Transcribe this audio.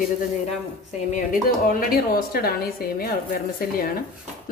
25 gram സേമിയ ഉണ്ട്. ഇത് already roasted ആണ്. ഈ സേമിയ വെർമിസെല്ലിയാണ്.